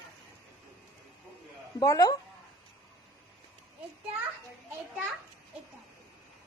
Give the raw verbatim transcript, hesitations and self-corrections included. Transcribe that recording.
বলো। এটা, এটা, এটা।